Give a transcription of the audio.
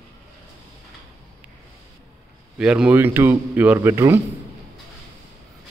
We are moving to your bedroom.